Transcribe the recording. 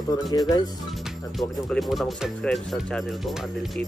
Natutunan kayo guys. At huwag niyong kalimutan mag-subscribe sa channel ko, Arnel TV.